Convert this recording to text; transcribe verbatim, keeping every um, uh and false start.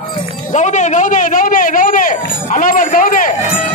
जाऊ दे जाऊ दे जाऊ दे जाऊ दे, आला बघ, जाऊ दे.